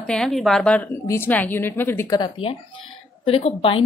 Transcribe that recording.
हैं, फिर बार बार बीच में आएगी यूनिट में, फिर दिक्कत आती है। तो देखो।